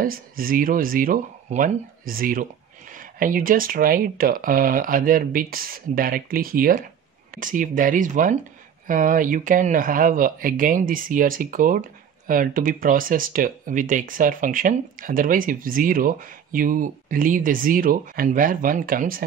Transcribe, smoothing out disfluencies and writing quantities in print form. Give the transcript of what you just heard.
As 0010, and you just write other bits directly here. See if there is one, you can have again the CRC code to be processed with the XOR function. Otherwise, if 0, you leave the 0 and where 1 comes.